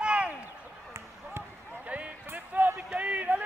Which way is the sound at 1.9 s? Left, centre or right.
Centre.